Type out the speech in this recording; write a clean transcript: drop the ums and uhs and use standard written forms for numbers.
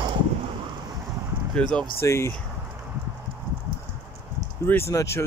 Because obviously, the reason I chose